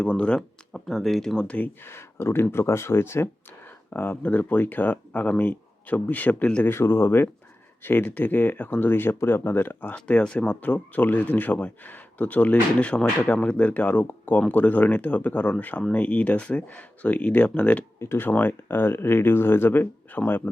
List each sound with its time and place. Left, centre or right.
0.0 s speech: centre
1.5 s speech: left
1.8 s speech: left
6.7 s speech: left
9.8 s speech: left
18.0 s speech: left
18.3 s speech: left